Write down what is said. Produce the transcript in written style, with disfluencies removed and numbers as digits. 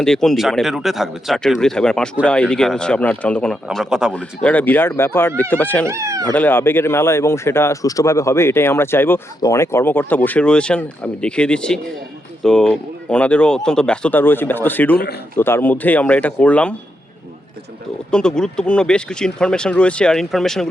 কোন দিকে, মানে চারটে রুটে থাকবে। চারটে রুটে থাকবে, পাঁশকুড়া এদিকে হচ্ছে আপনার চন্দ্রকোনা। আমরা কথা বলেছি। তো একটা বিরাট ব্যাপার দেখতে পাচ্ছেন, ঘাটালের আবেগের মেলা এবং সেটা সুষ্ঠুভাবে হবে এটাই আমরা চাইবো। তো অনেক কর্মকর্তা বসে রয়েছেন, আমি দেখিয়ে দিচ্ছি। তো ওনাদেরও অত্যন্ত ব্যস্ততা রয়েছে, ব্যস্ত শিডিউল, তো তার মধ্যেই আমরা এটা করলাম। তো অত্যন্ত গুরুত্বপূর্ণ বেশ কিছু ইনফরমেশন রয়েছে, আর ইনফরমেশনগুলো।